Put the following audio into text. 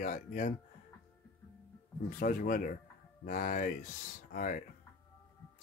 Got again from Sergeant Winter. Nice. Alright.